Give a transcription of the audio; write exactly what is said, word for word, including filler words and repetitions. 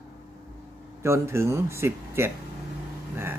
จนถึง สิบเจ็ด นะ